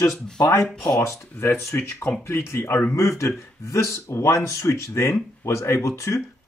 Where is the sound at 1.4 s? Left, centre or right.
Left.